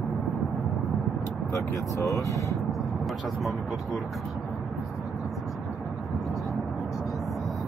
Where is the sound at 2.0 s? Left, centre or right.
Left.